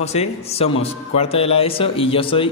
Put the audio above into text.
José, somos cuarto de la ESO y yo soy